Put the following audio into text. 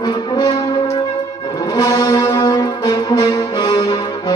(no speech)